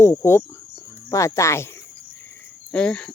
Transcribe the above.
ครบ ป้าตาย เออ